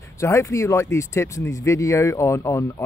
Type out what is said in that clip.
So hopefully you like these tips in this video on